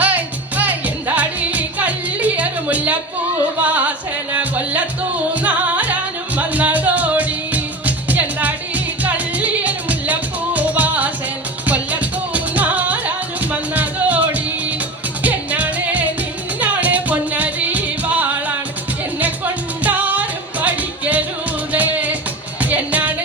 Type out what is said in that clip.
എന്താടി കള്ളിയൊരു മുല്ലപ്പൂ വാസന കൊല്ലത്തു നാരാനും വന്നതോടി. എന്താടി കള്ളിയൊരു മുല്ലപ്പൂ വാസന കൊല്ലത്തു നാരാനും വന്നതോടി. എന്നാണേ നിന്നാണേ പൊന്നരി വാളാണ് എന്നെ കൊണ്ടാരും പഠിക്കരുതേ. എന്നാണ്.